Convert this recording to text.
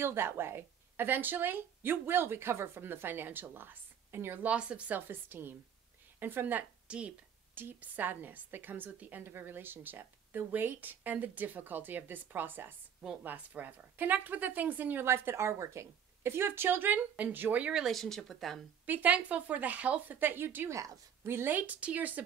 That way. Eventually, you will recover from the financial loss and your loss of self-esteem and from that deep, deep sadness that comes with the end of a relationship. The weight and the difficulty of this process won't last forever. Connect with the things in your life that are working. If you have children, enjoy your relationship with them. Be thankful for the health that you do have. Relate to your